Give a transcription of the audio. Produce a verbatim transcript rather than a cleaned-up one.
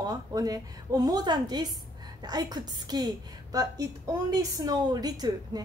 Or, ね、or more than this, I could ski, but it only snow little ね。